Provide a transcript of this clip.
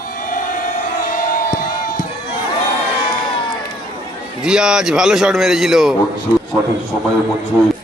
রিয়াজ ভালো শট মেরেছিল। সঠিক সময়ে মঞ্চে।